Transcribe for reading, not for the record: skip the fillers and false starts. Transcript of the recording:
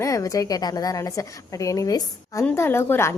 விஜய் கேட்டார்னு தான் நினச்சேன். But anyways அந்த அளவுக்கு ஒரு